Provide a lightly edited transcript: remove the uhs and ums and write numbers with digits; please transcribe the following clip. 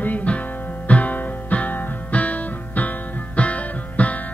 Me.